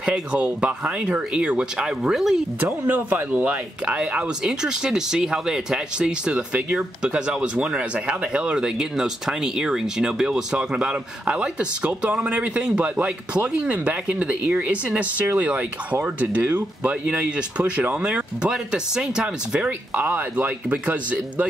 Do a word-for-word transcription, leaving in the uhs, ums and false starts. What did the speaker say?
peg hole behind her ear, which I really don't know if I like. I, I was interested to see how they attach these to the figure because I was wondering, I was like, how the hell are they getting those tiny earrings? You know, Bill was talking about them. I like the sculpt on them and everything, but like plugging them back into the ear isn't necessarily like hard to do, but you know, you just push it on there. But at the same time, it's very odd, like, because like